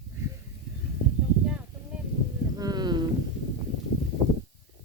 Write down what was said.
ต้องเจ้าต้องเล่นมือ อืม